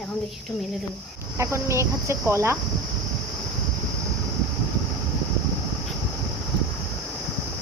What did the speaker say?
এখন দেখি একটু মেলে দেবো। এখন মেয়ে খাচ্ছে কলা।